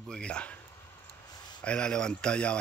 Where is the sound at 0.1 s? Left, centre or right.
Centre.